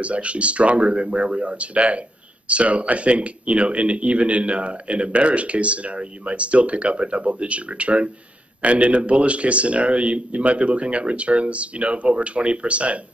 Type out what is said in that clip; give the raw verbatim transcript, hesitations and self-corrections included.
Is actually stronger than where we are today. So I think, you know, in even in a, in a bearish case scenario, you might still pick up a double-digit return. And in a bullish case scenario, you, you might be looking at returns, you know, of over twenty percent.